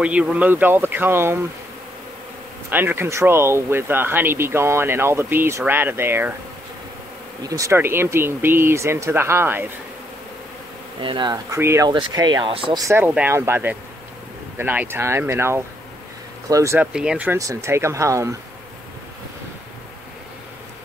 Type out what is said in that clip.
You removed all the comb under control with Honeybee gone and all the bees are out of there. You can start emptying bees into the hive and create all this chaos. They'll settle down by the nighttime, and I'll close up the entrance and take them home.